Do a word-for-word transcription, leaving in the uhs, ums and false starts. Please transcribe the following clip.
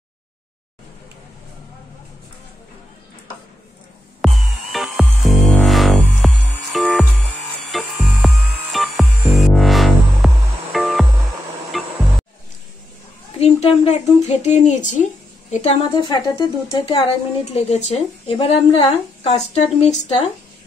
ক্রিমটা আমরা একদম ফেটিয়ে নিয়েছি। এটা আমাদের ফেটাতে দু থেকে আড়াই মিনিট লেগেছে। এবার আমরা কাস্টার্ড মিক্সটা